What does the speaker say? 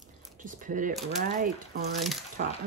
Just put it right on top.